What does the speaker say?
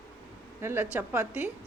நல்லா சப்பாத்தி.